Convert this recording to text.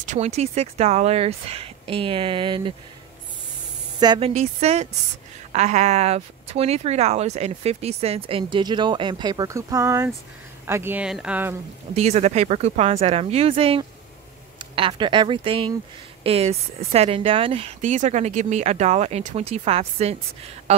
$26.70. I have $23.50 in digital and paper coupons. Again, these are the paper coupons that I'm using. After everything is said and done, these are going to give me $1.25.